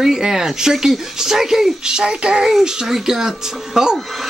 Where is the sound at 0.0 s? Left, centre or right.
Centre.